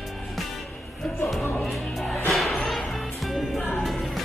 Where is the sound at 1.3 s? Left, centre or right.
Centre.